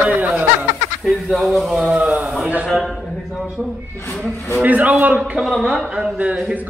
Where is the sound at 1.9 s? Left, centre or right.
Centre.